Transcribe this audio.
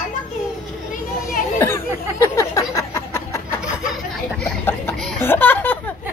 Anak eh.